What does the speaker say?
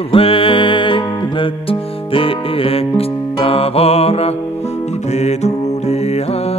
Regnet, det är äkta vara i Pedro de.